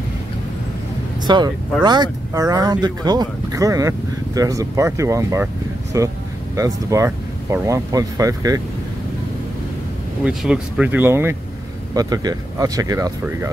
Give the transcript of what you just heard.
So right around the corner there's a Party One bar. So that's the bar for 1.5K, which looks pretty lonely, but okay, I'll check it out for you guys.